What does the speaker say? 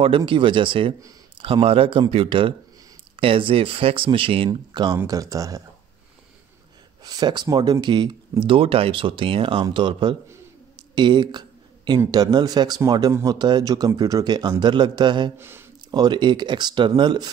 Modem की वजह से हमारा computer as a fax machine काम करता है। फैक्स मॉडेम की दो टाइप्स होती हैं आमतौर पर। एक internal fax modem होता है जो कंप्यूटर के अंदर लगता है और एक एक्सटर्नल।